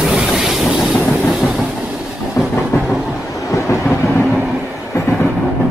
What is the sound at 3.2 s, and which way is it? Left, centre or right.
Vehicle, left.